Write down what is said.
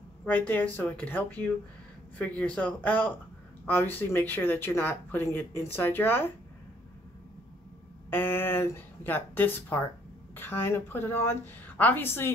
right there so it could help you figure yourself out. Obviously, make sure that you're not putting it inside your eye. And we got this part, kind of put it on. Obviously,